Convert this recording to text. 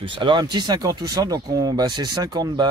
Alors un petit 50 ou 100, donc c'est 50 balles.